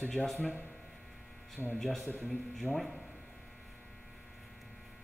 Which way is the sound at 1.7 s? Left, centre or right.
Centre.